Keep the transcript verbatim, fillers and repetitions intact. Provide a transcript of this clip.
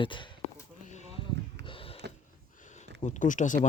उत्कृष्ट असं.